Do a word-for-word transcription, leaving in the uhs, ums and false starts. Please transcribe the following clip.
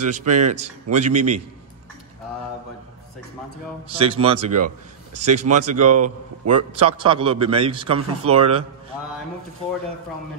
Experience. When'd you meet me? Uh, but six months ago. Six months ago. Six months ago. We're, talk talk a little bit, man. You just coming from Florida. Uh, I moved to Florida from.